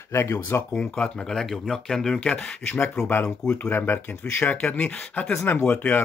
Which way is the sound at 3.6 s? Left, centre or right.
Left.